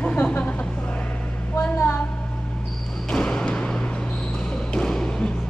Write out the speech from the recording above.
Wala.